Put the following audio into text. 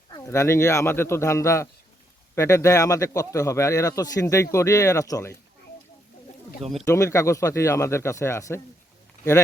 রানিংয়ে আমাদের তো ধান্দা পেটের দেয় আমাদের করতে হবে, আর এরা তো ছিনতাই করিয়ে এরা চলে। জমির কাগজপাতি আমাদের কাছে আছে। এরা।